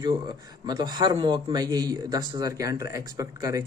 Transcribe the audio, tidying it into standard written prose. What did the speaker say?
जो मतलब हर मॉक में यही 10,000 के अंडर एक्सपेक्ट कर रहे।